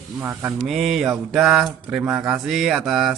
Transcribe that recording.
Makan mie ya udah, terima kasih atas.